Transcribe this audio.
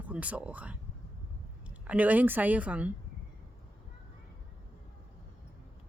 คุณโสค่ะ อันนี้เอื้อยแฮ่งใส่ให้ฟัง